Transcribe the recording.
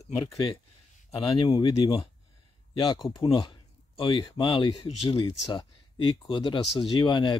Mrkve, a na njemu vidimo jako puno ovih malih žilica i kod rasađivanja je.